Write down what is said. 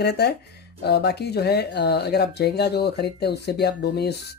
रहता है। बाकी जो है अगर आप जेंगा जो खरीदते हैं उससे भी आप डोमिनोज।